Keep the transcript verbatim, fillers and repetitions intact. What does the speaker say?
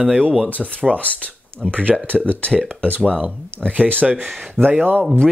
And they all want to thrust and project at the tip as well. Okay, so they are really